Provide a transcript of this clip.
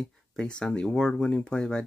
Based on the award-winning play by